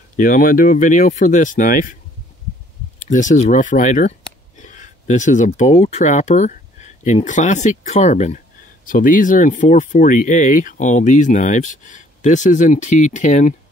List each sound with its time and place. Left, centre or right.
0.2 s speech: left
3.0 s speech: left